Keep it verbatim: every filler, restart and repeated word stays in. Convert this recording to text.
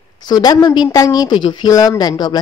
Sudah membintangi tujuh film dan dua belas.